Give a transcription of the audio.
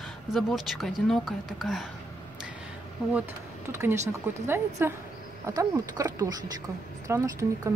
Заборчика одинокая такая. Вот. Тут, конечно, какой-то заяц, а там вот картошечка. Странно, что не